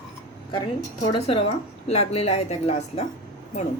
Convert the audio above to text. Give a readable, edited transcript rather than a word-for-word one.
कारण थोडंसं रवा लागलेला आहे त्या ग्लासला म्हणून.